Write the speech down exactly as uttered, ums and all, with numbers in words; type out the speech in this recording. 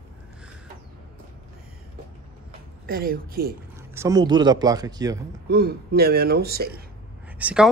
Peraí, o quê? Essa moldura da placa aqui, ó. Hum, não, eu não sei. Esse carro